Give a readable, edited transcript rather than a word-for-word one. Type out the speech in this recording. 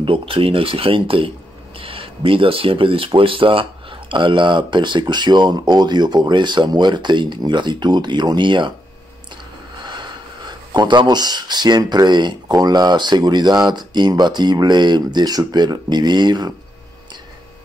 Doctrina exigente, vida siempre dispuesta a la persecución, odio, pobreza, muerte, ingratitud, ironía. Contamos siempre con la seguridad imbatible de supervivir.